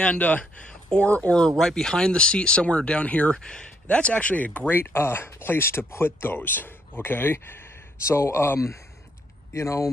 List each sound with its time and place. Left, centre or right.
0.0 s speech: centre; by 9.8 s left